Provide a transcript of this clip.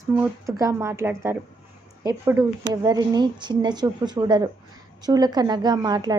స్మూత్గా మాట్లాడతారు. ఎప్పుడు ఎవరిని చిన్న చూపు చూడరు. చులకనగా మాట్లాడరు.